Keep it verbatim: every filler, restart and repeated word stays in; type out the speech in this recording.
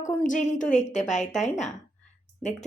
রকম জেলি তো দেখতে পাই, তাই না? দেখতে।